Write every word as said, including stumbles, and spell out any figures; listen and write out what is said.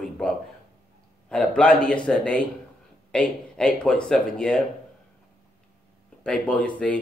Bruv. Had a blinder yesterday, eight eight point seven, yeah. Played ball yesterday.